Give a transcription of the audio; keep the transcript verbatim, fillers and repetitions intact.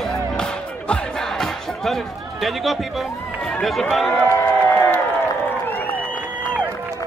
Cut it. There you go, people. There's your finalist.